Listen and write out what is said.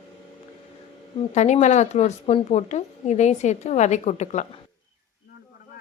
தனி மிளகாத்தூள் ஒரு ஸ்பூன் போட்டு இதையும் சேர்த்து வதக்கி விட்டுக்கலாம்.